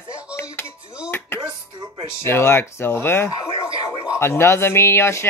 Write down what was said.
Is that all you can do? You're stupid, Shadow. Glurak's over. We don't care. We want Another Meteor.